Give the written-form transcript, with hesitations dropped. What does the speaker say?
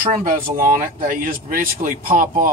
Trim bezel on it that you just basically pop off.